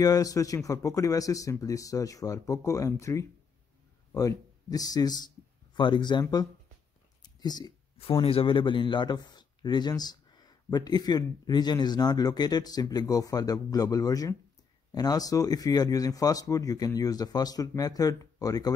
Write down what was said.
You are searching for Poco devices, simply search for Poco M3, or this is for example, this phone is available in a lot of regions, but if your region is not located, simply go for the global version. And also if you are using fastboot, you can use the fastboot method or recovery.